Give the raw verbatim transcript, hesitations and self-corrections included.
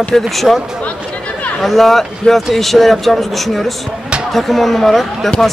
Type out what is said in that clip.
Garantiledik şu an. Valla playoff'ta iyi şeyler yapacağımızı düşünüyoruz. Takım on numara, defans.